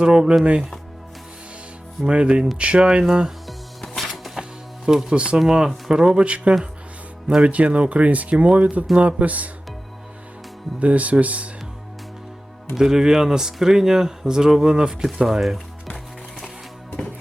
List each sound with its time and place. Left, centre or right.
0.0 s speech: right
2.0 s speech: right
3.0 s speech: centre
3.4 s music: centre
4.9 s speech: centre
5.1 s speech: right
6.2 s speech: right
10.8 s speech: right
12.7 s speech: centre